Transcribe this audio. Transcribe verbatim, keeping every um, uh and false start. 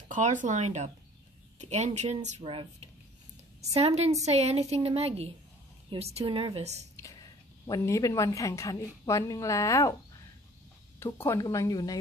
Cars lined up. The engines revved. Sam didn't say anything to Maggie. He was too nervous. วันนี้เป็นวันแข่งขันอีกวันหนึ่งแล้ว ทุกคนกำลังอยู่ใน